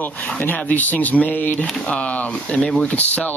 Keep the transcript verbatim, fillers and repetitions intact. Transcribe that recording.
And have these things made, um, and maybe we could sell.